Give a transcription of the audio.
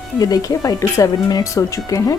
ये देखिए 5 to 7 minutes हो चुके हैं।